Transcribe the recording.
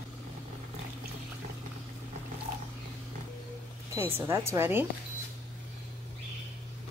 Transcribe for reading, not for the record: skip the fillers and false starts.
Okay, so that's ready.